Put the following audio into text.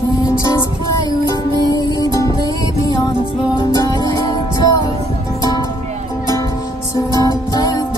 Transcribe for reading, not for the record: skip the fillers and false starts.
Can't just play with me, then leave me on the floor, I'm not a toy. So I play with.